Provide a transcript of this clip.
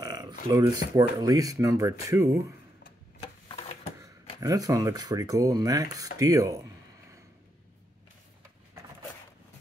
Lotus Sport Elise number 2. And this one looks pretty cool. Max Steel.